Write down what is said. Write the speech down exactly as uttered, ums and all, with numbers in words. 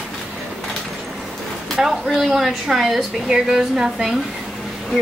I don't really want to try this, but here goes nothing.